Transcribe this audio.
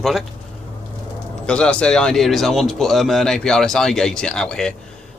Project. Because as I say, the idea is I want to put an APRSI gate out here.